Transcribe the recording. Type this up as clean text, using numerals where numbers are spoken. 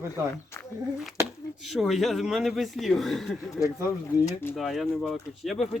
Питань. Що, в мене без слів. Як завжди. Да, я не балакучий. Я би хотів.